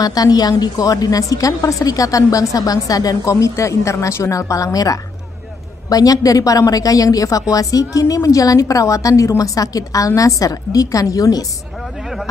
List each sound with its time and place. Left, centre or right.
0.0 s a woman's voice: left